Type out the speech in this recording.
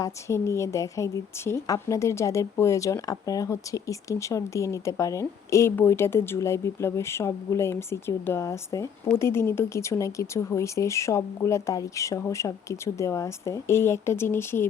কাছে নিয়ে দেখাই দিচ্ছি। আপনাদের যাদের প্রয়োজন আপনারা হচ্ছে স্ক্রিনশট দিয়ে নিতে পারেন। এই বইটাতে জুলাই বিপ্লবের সবগুলো এমসিকিউ দেওয়া আছে। প্রতিদিনই তো কিছু না কিছু হইছে, সবগুলা তারিখ সহ সবকিছু দেওয়া আছে। এই একটা জিনিসই এই